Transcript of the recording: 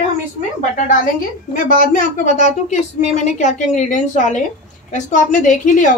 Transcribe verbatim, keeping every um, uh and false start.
हम इसमें बटर डालेंगे। मैं बाद में आपको बताती हूँ कि इसमें मैंने क्या क्या इंग्रेडिएंट्स डाले हैं, वैसे तो आपने देख ही लिया।